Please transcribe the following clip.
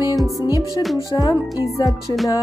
Więc nie przedłużam i zaczynam.